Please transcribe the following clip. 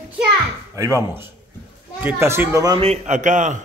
Ahí vamos. ¿Qué está haciendo mami acá?